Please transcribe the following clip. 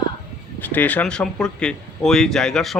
Station সম্পর্কে ও এই জায়গার।